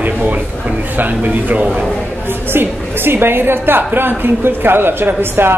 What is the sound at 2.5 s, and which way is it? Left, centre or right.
A woman's voice, right.